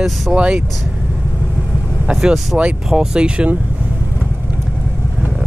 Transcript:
I feel a slight pulsation.